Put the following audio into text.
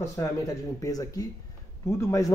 As ferramentas de limpeza aqui, tudo, mas não.